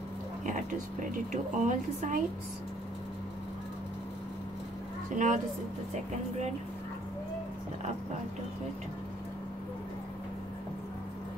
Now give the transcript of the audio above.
You have to spread it to all the sides. So now this is the second bread, the up part of it.